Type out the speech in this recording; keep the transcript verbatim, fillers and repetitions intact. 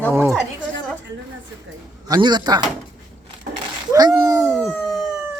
너무 잘 익었어. 안 익었다. 아이고.